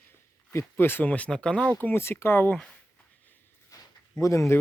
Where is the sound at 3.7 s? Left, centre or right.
Left.